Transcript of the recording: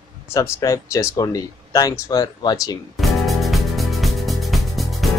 Subscribe చేసుకోండి. Thanks for watching.